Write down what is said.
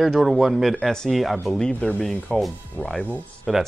Air Jordan 1 Mid SE, I believe they're being called Rivals, but that's